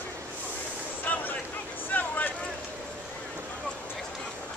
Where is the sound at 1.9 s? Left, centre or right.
Left.